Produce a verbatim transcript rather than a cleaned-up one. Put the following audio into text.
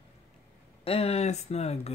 Eh, it's not a good.